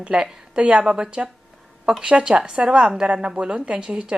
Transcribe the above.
म्हटलंय. तर याबाबतच्या पक्षाच्या सर्व आमदारांना बोलावून त्यांच्याशी.